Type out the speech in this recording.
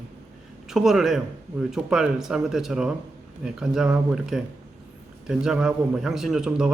초벌을 해요. 우리 족발 삶을 때처럼 간장하고 이렇게 된장하고 뭐 향신료 좀 넣어.